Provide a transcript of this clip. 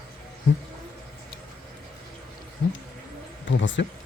응? 응? 방금 봤어요?